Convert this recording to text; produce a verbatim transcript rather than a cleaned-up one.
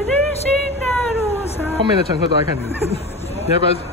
旅行的路上。后面的乘客都在看你，你要不要？